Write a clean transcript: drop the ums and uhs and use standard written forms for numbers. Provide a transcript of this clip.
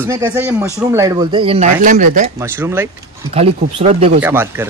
इसमें कैसा ये मशरूम लाइट बोलते हैं, ये नाइट लैम्प रहता है। मशरूम लाइट खाली खूबसूरत देखो, क्या बात कर।